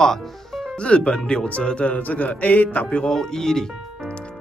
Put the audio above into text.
日本柳泽的这个 AWO10。